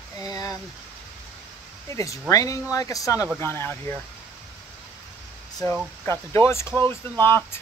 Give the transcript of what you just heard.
And it is raining like a son of a gun out here. So, got the doors closed and locked.